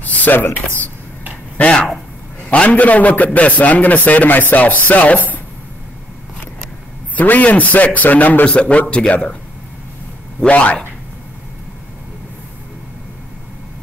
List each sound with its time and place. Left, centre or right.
0.0 s a sound: left
1.6 s a man's voice: left
7.2 s speech: left
8.5 s a man's voice: left
10.5 s a man's voice: left